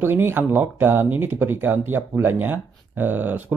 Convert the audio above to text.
Untuk ini unlock dan ini diberikan tiap bulannya 10.